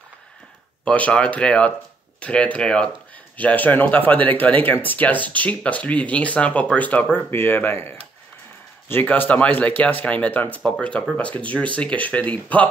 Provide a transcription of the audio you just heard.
Pas cher, très hot. Très très hot. J'ai acheté une autre affaire d'électronique, un petit casque cheap, parce que lui, il vient sans popper stopper. Puis, ben, j'ai customisé le casque quand il mettait un petit popper stopper, parce que Dieu sait que je fais des pop.